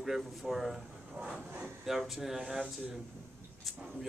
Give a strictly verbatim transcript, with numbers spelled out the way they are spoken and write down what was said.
Grateful for uh, the opportunity I have to be